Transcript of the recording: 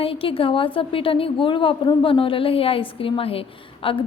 नाही की गव्हाचं पीठ आणि गूळ वापरून बनवलेलं हे आईस्क्रीम आहे. अगदी.